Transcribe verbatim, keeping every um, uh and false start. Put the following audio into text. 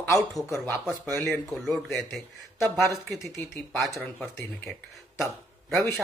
Out होकर वापस pavilion को लौट गए थे, तब भारत की स्थिति थी पांच रन पर तीन विकेट। तब रवि।